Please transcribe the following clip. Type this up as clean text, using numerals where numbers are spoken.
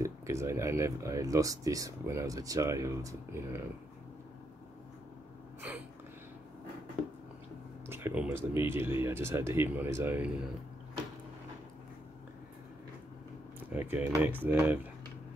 Because I lost this when I was a child, you know. Like almost immediately, I just had him on his own, you know. Okay, next lab.